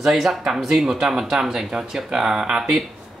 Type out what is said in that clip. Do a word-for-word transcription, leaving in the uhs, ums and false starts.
Dây jack cắm zin một trăm phần trăm dành cho chiếc uh, Artist.